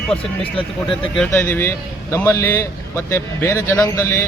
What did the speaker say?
Percent ಮೀಸಲಾತಿ ಕೊಡ್ರಿ ಅಂತ ಕೇಳ್ತಾ ಇದ್ದೀವಿ. ನಮ್ಮಲ್ಲಿ ಮತ್ತು ಬೇರೆ ಜನಾಂಗದಲ್ಲಿ.